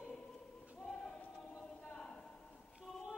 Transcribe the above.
Ворог супостат.